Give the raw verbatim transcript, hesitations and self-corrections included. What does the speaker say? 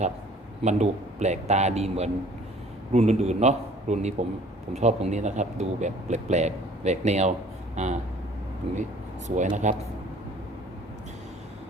ครับ มันดูแปลกตาดีเหมือน รุ่นอื่นๆเนาะรุ่นนี้ผมผมชอบตรงนี้นะครับ ดูแบบแปลกๆแหวกแนวอ่า ตรงนี้สวยนะครับ